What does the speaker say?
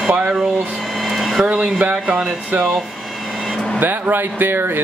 Spirals, curling back on itself. That right there